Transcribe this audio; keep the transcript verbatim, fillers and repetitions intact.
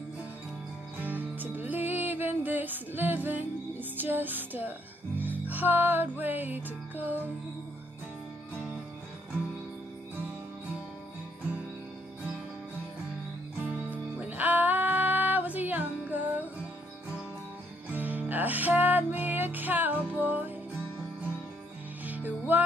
To believe in this living is just a hard way to go. When I was a young girl, I had me a cowboy who